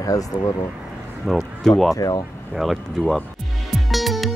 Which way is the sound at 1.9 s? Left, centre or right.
Left.